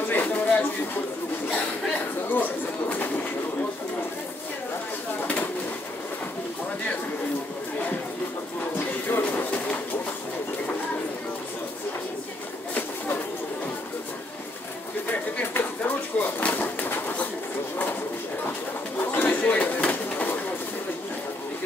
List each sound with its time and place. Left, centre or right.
0.0 s a sound: left
1.5 s speech: left
2.0 s speech: left
5.2 s bird: left
8.7 s music: left
9.2 s a sound: left
15.8 s bird: left
18.9 s bird: left
19.5 s a sound: left